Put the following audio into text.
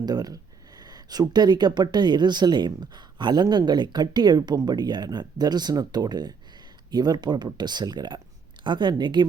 சுட்டரிக்கப்பட்ட எருசலேம் அலங்கங்களை கட்டி எழுப்பும்படியான தரிசனத்தோடு இவர் புறப்பட்டு செல்கிறார். ஆக.